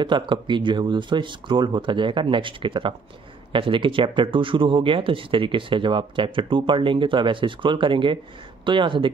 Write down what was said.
तो आपका पेज जो है वो दोस्तों स्क्रॉल होता जाएगा नेक्स्ट की तरफ। यहाँ से देखिए चैप्टर 2 शुरू हो गया है। तो इसी तरीके से जब आप चैप्टर 2 पढ़ लेंगे तो आप ऐसे स्क्रॉल करेंगे तो यहाँ से देखिए।